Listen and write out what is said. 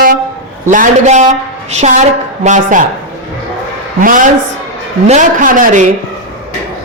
लांडगा, shark मासा. मांस न खाणारे.